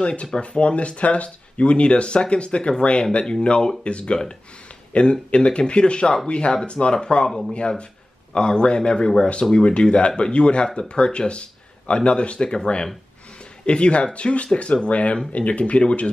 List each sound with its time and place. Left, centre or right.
0.0 s speech: left